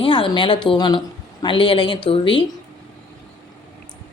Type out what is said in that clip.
அது மேலே தூவணும். மல்லி இலையும் தூவி.